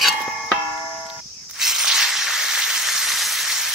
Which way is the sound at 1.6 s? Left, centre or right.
Centre.